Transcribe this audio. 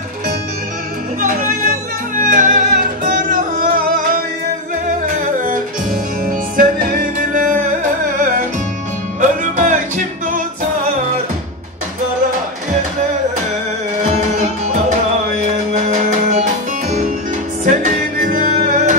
Kara yerler, kara yerler, senin ile ölüme kim tutar? Kara yerler, kara yerler, senin ile.